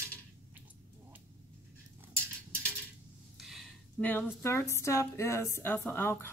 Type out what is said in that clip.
Now the third step is ethyl alcohol.